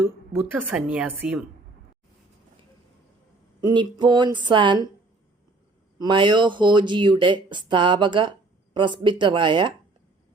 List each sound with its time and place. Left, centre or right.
0.0 s a woman's voice: centre
3.6 s speech: centre
6.0 s speech: centre